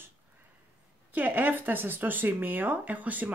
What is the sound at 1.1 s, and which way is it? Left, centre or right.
Speech, right.